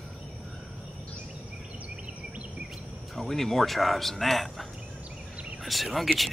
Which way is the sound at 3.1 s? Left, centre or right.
Centre.